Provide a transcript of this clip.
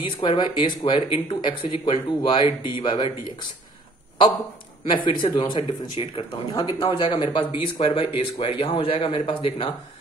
B square by a square into x is equal to y d y by d x। अब मैं फिर से दोनों side differentiate करता हूं। यहां कितना हो जाएगा मेरे पास b square by a square, यहां हो जाएगा मेरे पास देखना।